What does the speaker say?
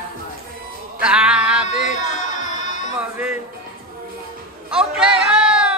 Ah, bitch. Come on, bitch. Okay.